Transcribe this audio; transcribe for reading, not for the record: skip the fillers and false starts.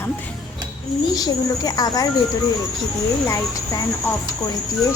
এমনি সেগুলোকে আবার ভেতরে রেখে দিয়ে light fan of করে দিয়ে।